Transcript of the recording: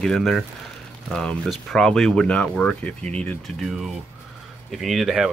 Get in there. This probably would not work if you needed to have a